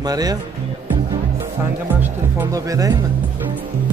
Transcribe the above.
Maryam, sanga mana shu telefonni olib beraymi?